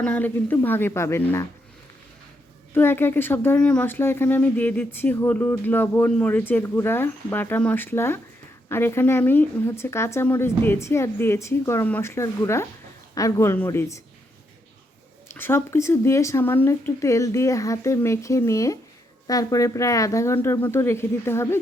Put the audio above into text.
নাহলে কিন্তু ভাগে পাবেন না। তো একে একে সব ধরনের মশলা এখানে আমি দিয়ে দিচ্ছি, হলুদ, লবণ, মরিচের গুঁড়া, বাটা মশলা, আর এখানে আমি হচ্ছে কাঁচা মরিচ দিয়েছি, আর দিয়েছি গরম মশলার গুঁড়া আর গোলমরিচ। সব কিছু দিয়ে সামান্য একটু তেল দিয়ে হাতে মেখে নিয়ে তারপরে প্রায় আধা ঘন্টার মতো রেখে দিতে হবে।